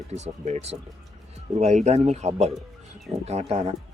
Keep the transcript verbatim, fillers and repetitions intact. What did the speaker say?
Varieties of birds ഉണ്ട്. ഒരു wild animal ഹബ്ബായത്. കാട്ടാന.